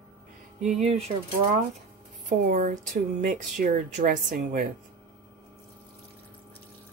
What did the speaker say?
You use your broth to mix your dressing with.